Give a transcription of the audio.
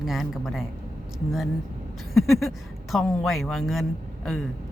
งานก็บ่ได้ เงิน ท่องไว้ว่าเงิน เออ